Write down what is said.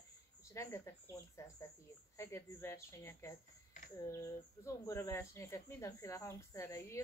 És rengeteg koncertet írt, hegedűversenyeket, zongoraversenyeket, mindenféle hangszerre írt.